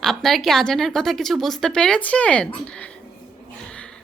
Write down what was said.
আপনারা কি আজানের কথা কিছু বুঝতে পেরেছেন?